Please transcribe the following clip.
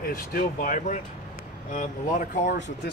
It's still vibrant. A lot of cars with this